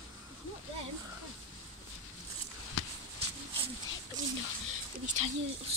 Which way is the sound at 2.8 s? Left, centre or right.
Left.